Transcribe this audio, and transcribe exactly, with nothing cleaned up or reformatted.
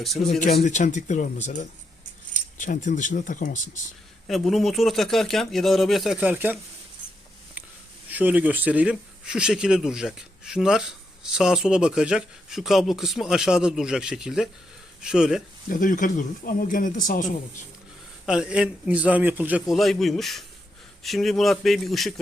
Burada kendi çentikleri var mesela. Çentiğin dışında takamazsınız. Yani bunu motora takarken ya da arabaya takarken şöyle gösterelim. Şu şekilde duracak. Şunlar sağa sola bakacak. Şu kablo kısmı aşağıda duracak şekilde. Şöyle. Ya da yukarı durur ama gene de sağa sola bakacak. Yani en nizami yapılacak olay buymuş. Şimdi Murat Bey bir ışık.